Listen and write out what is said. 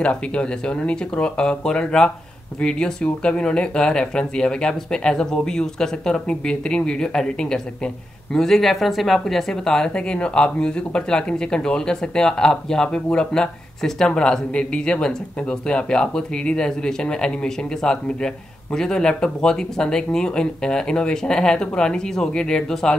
Graphic की वजह से। उन्होंने नीचे Corel Draw video suit का भी उन्होंने रेफरेंस दिया है कि आप इसमें एज अ वो भी यूज़ कर सकते हैं और अपनी बेहतरीन वीडियो एडिटिंग कर सकते हैं। म्यूजिक रेफरेंस से मैं आपको जैसे बता रहा था कि आप म्यूजिक ऊपर चला के नीचे कंट्रोल कर सकते हैं, आप यहाँ पे पूरा अपना सिस्टम बना सकते हैं, डीजे बन सकते हैं दोस्तों। यहाँ पे आपको 3D resolution में एनिमेशन के साथ मिल रहा है। मुझे तो लैपटॉप बहुत ही पसंद है, एक न्यू इनोवेशन है तो पुरानी चीज़ हो गई 1.5-2 साल।